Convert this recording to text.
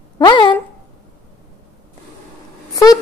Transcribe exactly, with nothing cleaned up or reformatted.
One. Foot.